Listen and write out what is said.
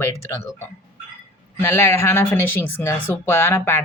எடுத்துகிட்டு வந்திருக்கோம். நல்ல அழகான ஃபினிஷிங்ஸுங்க, சூப்பரான.